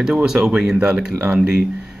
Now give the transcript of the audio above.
وسأبين ذلك الآن.